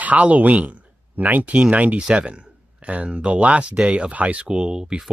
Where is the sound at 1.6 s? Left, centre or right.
Right.